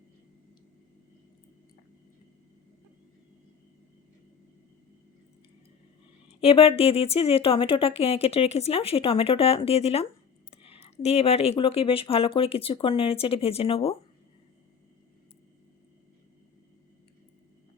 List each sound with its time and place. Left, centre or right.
6.4 s speech: left